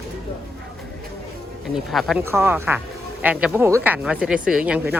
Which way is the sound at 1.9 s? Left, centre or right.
Centre.